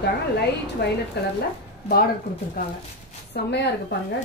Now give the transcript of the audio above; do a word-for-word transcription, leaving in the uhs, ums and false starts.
Light violet கலர்ல border கொடுத்துருக்காங்க. செம்மையா இருக்கு பாருங்க.